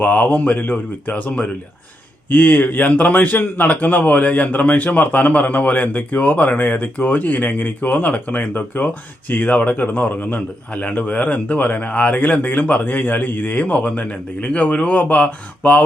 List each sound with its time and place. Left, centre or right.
0.0 s a man's voice: left